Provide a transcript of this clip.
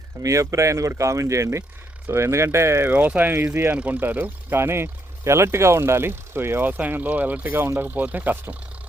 మీ అభిప్రాయాన్ని కూడా కామెంట్ చేయండి. సో ఎందుకంటే వ్యవసాయం ఈజీ అనుకుంటారు, కానీ ఎలర్ట్గా ఉండాలి. సో వ్యవసాయంలో ఎలర్ట్గా ఉండకపోతే కష్టం.